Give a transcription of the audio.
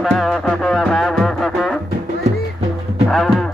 हो सके, आवाज हो सके। और।